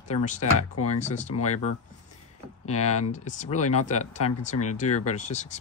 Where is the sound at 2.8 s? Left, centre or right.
Centre.